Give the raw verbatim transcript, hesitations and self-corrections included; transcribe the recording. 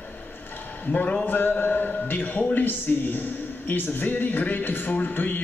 Moreover, the Holy See is very grateful to you.